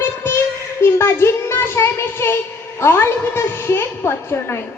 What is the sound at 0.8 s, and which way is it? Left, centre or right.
Child singing, left.